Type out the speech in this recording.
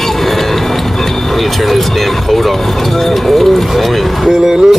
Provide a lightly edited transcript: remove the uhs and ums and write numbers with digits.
Man, I need to turn this damn coat off. Annoying.